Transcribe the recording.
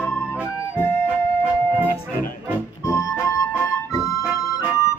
(no speech)